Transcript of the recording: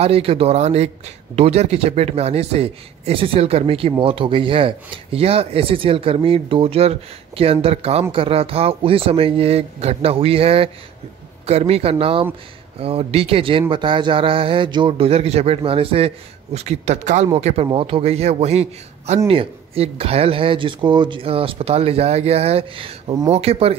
कार्य के दौरान एक डोजर की चपेट में आने से एसईसीएल कर्मी की मौत हो गई है। यह एसईसीएल कर्मी डोजर के अंदर काम कर रहा था, उसी समय ये घटना हुई है। कर्मी का नाम डीके जैन बताया जा रहा है, जो डोजर की चपेट में आने से उसकी तत्काल मौके पर मौत हो गई है। वहीं अन्य एक घायल है जिसको अस्पताल ले जाया गया है। मौके पर।